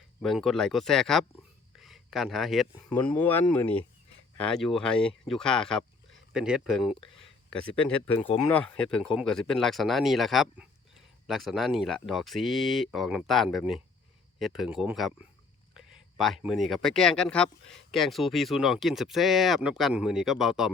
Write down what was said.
เบิ่งกดไลค์กดแชร์ครับ การหาเห็ดม่วนๆมื้อนี้ หาอยู่ไฮ่อยู่คาครับ เป็นเห็ดเผิ้ง ก็สิเป็นเห็ดเผิ้งขมเนาะ เห็ดเผิ้งขมก็สิเป็นลักษณะนี้แหละครับ ลักษณะนี้ล่ะ ดอกสีออกน้ำตาลแบบนี้ เห็ดเผิ้งขมครับ ไป มื้อนี้ก็ไปแกงกันครับ แกงสู่พี่สู่น้องกินแซ่บๆนำกัน มื้อนี้กับบ่าวต้อม